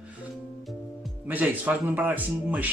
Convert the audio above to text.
Mas é isso, faz-me lembrar assim umas.